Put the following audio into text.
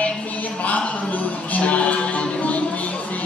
Me a bottle of moonshine.